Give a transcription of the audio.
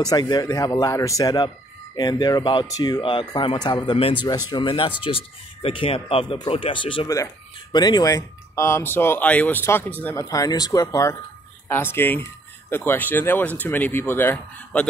Looks like they have a ladder set up, and they're about to climb on top of the men's restroom, and that's just the camp of the protesters over there. But anyway, so I was talking to them at Pioneer Square Park, asking the question. There wasn't too many people there, but